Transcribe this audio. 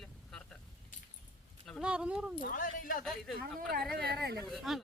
അത് 600 ഉണ്ട്. 600 അര വേറെ അല്ലേ?